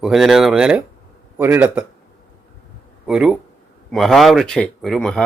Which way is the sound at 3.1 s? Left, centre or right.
Centre.